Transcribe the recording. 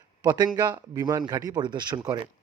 পতেঙ্গা বিমান ঘাঁটি পরিদর্শন করে।